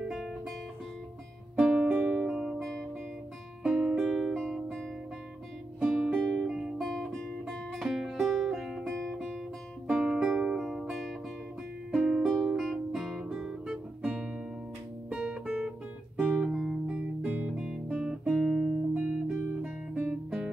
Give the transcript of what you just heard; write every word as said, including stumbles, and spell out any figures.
(no speech)